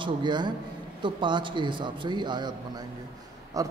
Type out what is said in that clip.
हो गया है, तो 5 के हिसाब से ही आयत बनाएंगे।